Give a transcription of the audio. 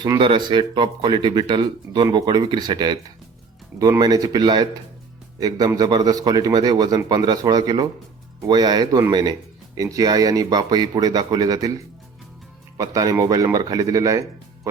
सुंदर असे top quality beetle दोन बोकड विक्रीसाठी आहेत. 2 महिन्याचे पिल्लं आहेत, एकदम जबरदस्त क्वालिटीमध्ये. वजन 15-16 किलो, वय आहे 2 महिने. यांची आई आणि बापही पुढे दाखवले जातील. पत्ता आणि मोबाईल नंबर खाली दिलेला आहे.